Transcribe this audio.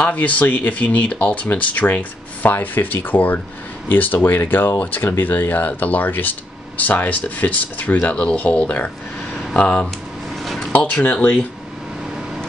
Obviously, if you need ultimate strength, 550 cord is the way to go. It's going to be the largest size that fits through that little hole there. Alternately,